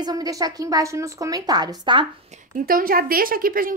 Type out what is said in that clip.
Vão me deixar aqui embaixo nos comentários, tá? Então, já deixa aqui pra gente.